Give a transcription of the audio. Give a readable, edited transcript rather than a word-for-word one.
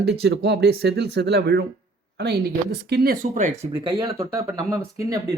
கண்டிச்சிருக்கும், அப்படியே செதில் செதிலாக விழும். ஆனால் இன்றைக்கி வந்து ஸ்கின்னே சூப்பர் ஆயிடுச்சு. இப்படி கையால் தொட்டால் இப்போ நம்ம ஸ்கின் எப்படி